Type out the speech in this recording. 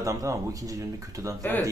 Adamdı ama bu ikinci dönemde kötü adam falan. Evet.